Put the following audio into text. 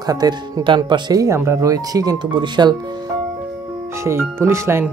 হাতের ডান পাশেই আমরা রয়েছি কিন্তু বরিশাল সেই পুলিশ লাইন।